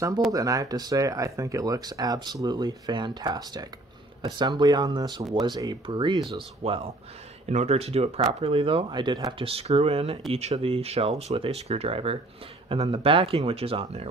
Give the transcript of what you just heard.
Assembled, and I have to say, I think it looks absolutely fantastic. Assembly on this was a breeze as well. In order to do it properly though, I did have to screw in each of the shelves with a screwdriver, and then the backing which is on there.